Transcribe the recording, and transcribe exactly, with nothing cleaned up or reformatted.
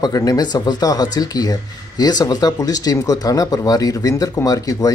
पकड़ने में सफलता हासिल की है। ये सफलता पुलिस टीम को थाना प्रभारी रविंद्र कुमार की अगुवाई।